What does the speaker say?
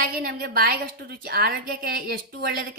ಹಾಗೆ ನಮಗೆ ಬಾಯಿಗಷ್ಟು ರುಚಿ, ಆರೋಗ್ಯಕ್ಕೆ ಎಷ್ಟು ಒಳ್ಳೇದು.